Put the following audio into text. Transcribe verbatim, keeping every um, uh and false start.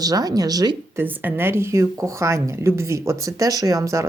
Бажання жити з енергією кохання, любві. Оце те, що я вам зараз.